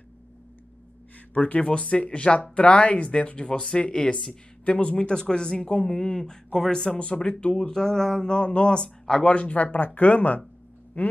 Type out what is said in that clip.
Porque você já traz dentro de você esse, temos muitas coisas em comum, conversamos sobre tudo, nossa, agora a gente vai pra cama.